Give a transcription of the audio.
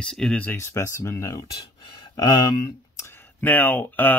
It is a specimen note.